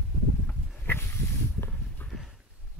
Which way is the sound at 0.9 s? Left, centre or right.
Left.